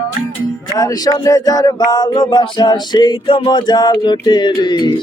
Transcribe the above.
যার সনে যার ভালোবাসা সেই তো মজা লোটে রে।